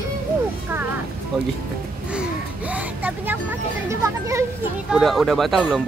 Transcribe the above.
Buka. Oh gitu. Tapi aku masih terjebak di sini. Udah batal belum?